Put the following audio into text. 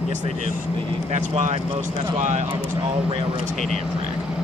Yes, they do. That's why almost all railroads hate Amtrak.